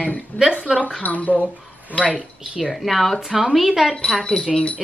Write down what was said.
And this little combo right here. Now tell me that packaging